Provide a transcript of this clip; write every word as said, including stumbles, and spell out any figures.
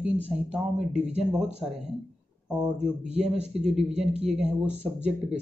इन संहिताओं में डिवीजन बहुत सारे हैं और जो B M S के जो डिवीजन किए गए हैं वो सब्जेक्ट बेस।